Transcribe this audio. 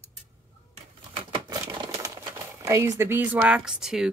I use the beeswax to